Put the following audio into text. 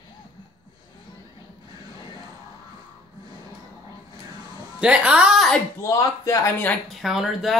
I blocked that. I mean, I countered that.